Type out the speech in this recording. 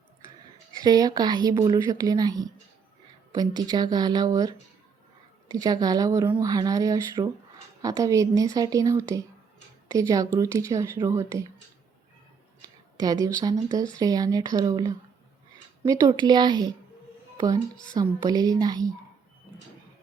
श्रेया काही बोलू शकली नाही, पण तिच्या गालावरून वाहणारे अश्रू आता वेदनेसाठी नव्हते, ते जागृतीचे अश्रू होते. त्या दिवसानंतर श्रेयाने ठरवलं, मी तुटले आहे, पण संपलेली नाही.